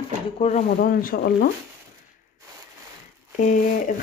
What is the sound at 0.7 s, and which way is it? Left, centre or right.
Speech, left.